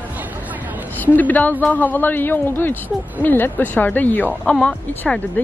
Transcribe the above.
Şimdi biraz daha havalar iyi olduğu için millet dışarıda yiyor. Ama içeride de